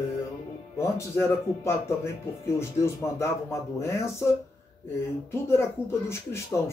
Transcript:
Antes era culpado também porque os deuses mandavam uma doença, tudo era culpa dos cristãos.